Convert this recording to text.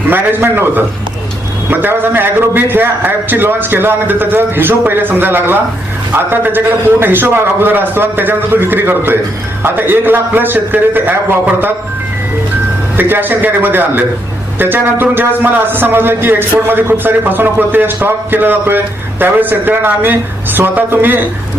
Management नव्हतं. मग त्यावेळेस आम्ही ॲग्रोबीट ह्या ॲपची लॉन्च केलं आणि त्याचा हिशोब पहिले समजायला लागला. आता त्याच्याकडे पूर्ण हिशोब अगोदर असतो आणि त्याच्यानंतर तो विक्री करतोय. आता 1 लाख प्लस शेतकरी ते ॲप वापरतात. ते कॅश अँड कॅरीमध्ये आणले. त्याच्यानंतर ज्यावेळेस मला असं समजलं की एक्सपोर्टमध्ये खूप सारी फसवणूक होते, स्टॉक केला जातोय, त्यावेळेस शेतकऱ्यांना आम्ही स्वतः तुम्ही.